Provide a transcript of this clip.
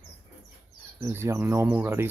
There's young normal ruddies